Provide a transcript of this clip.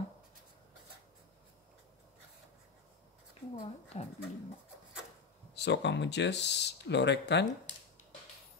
2 dan 5. So kamu just lorekkan.